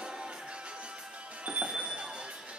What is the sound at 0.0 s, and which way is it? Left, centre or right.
Music, right.